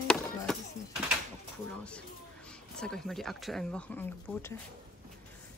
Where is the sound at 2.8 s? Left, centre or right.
Centre.